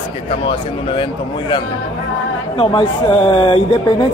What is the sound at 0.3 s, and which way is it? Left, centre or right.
Speech, left.